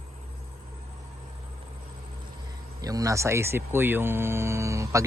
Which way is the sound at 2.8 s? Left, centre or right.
Centre.